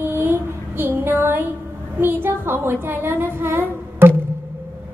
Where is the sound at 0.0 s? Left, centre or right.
Right.